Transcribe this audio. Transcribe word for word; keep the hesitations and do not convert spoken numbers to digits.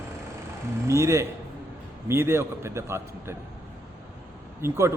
మీరే మీదే ఒక పెద్ద పాత్ర ఉంటుంది. ఇంకోటి.